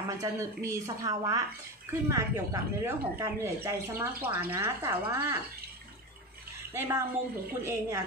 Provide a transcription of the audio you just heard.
มันจะมีสภาวะขึ้นมาเกี่ยวกับในเรื่องของการเหนื่อยใจซะมากกว่านะ แต่ว่า ในบางมุมของคุณเองเนี่ย